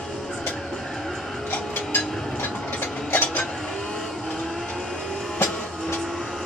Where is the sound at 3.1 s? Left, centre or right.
Left.